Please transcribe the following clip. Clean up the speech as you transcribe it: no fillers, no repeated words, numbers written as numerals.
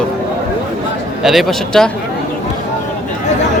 আর এই পাশেরটা?